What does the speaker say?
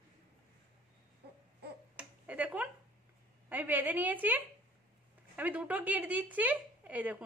এই দেখুন আমি বেঁধে নিয়েছি, আমি দুটো গিঁট দিচ্ছি। এই দেখুন।